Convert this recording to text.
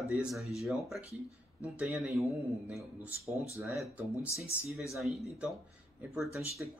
A região para que não tenha nenhum os pontos, né, estão muito sensíveis ainda, então é importante ter